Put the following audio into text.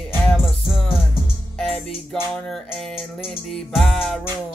Allison, Abby Garner, and Lindy Byram.